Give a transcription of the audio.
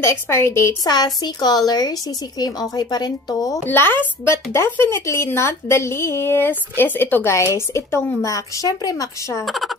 The expiry date sa C Color, CC Cream, okay pa rin to. Last but definitely not the least is ito, guys. Itong MAC. Syempre MAC siya.